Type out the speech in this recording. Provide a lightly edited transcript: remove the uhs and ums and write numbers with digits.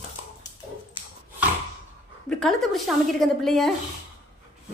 இப்படி கழுத்தை பிடிச்சி அமைக்கிட்டு அந்த பிள்ளைய.